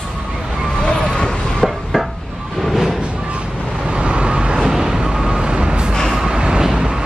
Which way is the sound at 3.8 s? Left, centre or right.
Right.